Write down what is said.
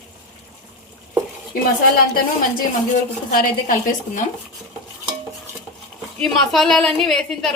ఈ మసాలా అంతాను మంచిగా మగ్గే వరకు ఒకసారి అయితే కలిపేసుకుందాం. ఈ మసాలాలన్నీ వేసిన తర్వాత.